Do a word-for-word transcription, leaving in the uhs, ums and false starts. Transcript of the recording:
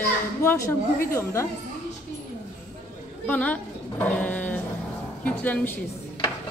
Bu akşamki videomda bana e, yüklenmişiz.